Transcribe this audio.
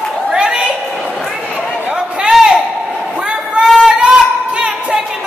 Ready? Okay. We're fired up. Can't take it.